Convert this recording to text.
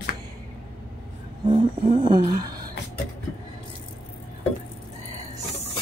This.